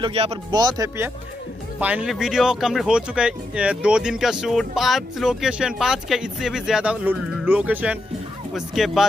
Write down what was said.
लोग यहाँ पर बहुत हैप्पी है। Finally video complete हो चुका है। 2 दिन का शूट, 5 लोकेशन, 5 के इससे भी ज्यादा लोकेशन। उसके बाद।